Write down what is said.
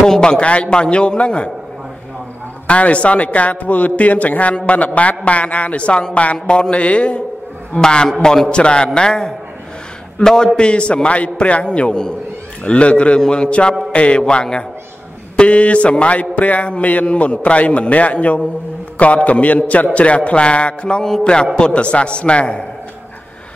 ភូមិបង្ក្អែករបស់ញោមហ្នឹង អានិសង្សនៃការធ្វើទានចង្ហាន់បិណ្ឌបាតបានអានិសង្សបានបុណ្យនេះ បានបុណ្យច្រើនណាស់ ដូចពីសម័យព្រះញោម។ លើករឿងមួយនឹងចប់អេវ៉ាំង ពីសម័យព្រះមានមន្ត្រីម្នាក់ញោម គាត់ក៏មានចិត្តជ្រះថ្លាក្នុងព្រះពុទ្ធសាសនា។